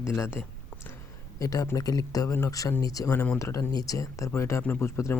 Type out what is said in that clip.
দিলা দে। এটা আপনাকে লিখতে হবে নকশার নিচে, মানে মন্ত্রটার নিচে। তারপর এটা আপনি ভোজপত্রের।